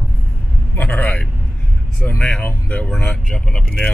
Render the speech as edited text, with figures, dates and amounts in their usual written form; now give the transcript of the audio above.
All right, so now that we're not jumping up and down.